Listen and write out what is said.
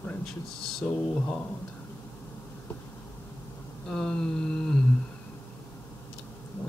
French is so hard.